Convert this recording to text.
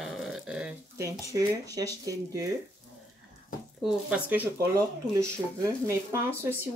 Teinture, j'ai acheté deux parce que je colore tout le cheveu. Mais pense si.